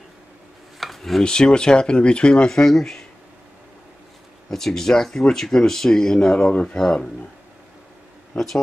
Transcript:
And you see what's happening between my fingers? That's exactly what you're going to see in that other pattern. That's all.